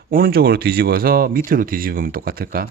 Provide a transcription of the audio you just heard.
오른쪽으로 뒤집어서 밑으로 뒤집으면 똑같을까?